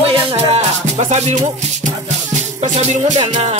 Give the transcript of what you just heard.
Yangara. Basabirungu. Basabirungu dana.